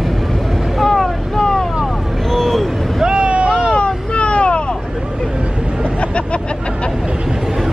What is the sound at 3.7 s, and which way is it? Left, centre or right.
Vehicle, left.